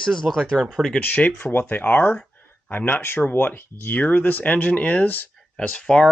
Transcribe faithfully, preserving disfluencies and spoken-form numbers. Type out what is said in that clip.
Look like they're in pretty good shape for what they are. I'm not sure what year this engine is. As far